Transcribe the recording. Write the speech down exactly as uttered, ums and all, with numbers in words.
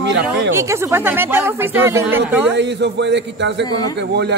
Mira feo. Y que supuestamente vos fuiste el Entonces lo que ella hizo fue desquitarse con lo que vos le